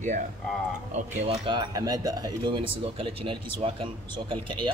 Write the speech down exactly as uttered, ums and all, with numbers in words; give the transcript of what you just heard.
Yeah. Ah. Okay, waa kaa Xamaada, ha iloobeyna. Sidoo kale channelkiisa waa kan, soo kala kiciya.